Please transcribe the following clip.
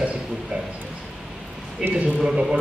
Circunstancias. Este es un protocolo.